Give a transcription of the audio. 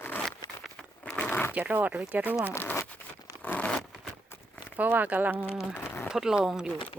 จะรอดหรือจะร่วง เพราะว่ากำลังทดลองอยู่